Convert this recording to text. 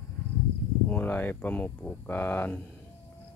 Mulai pemupukan.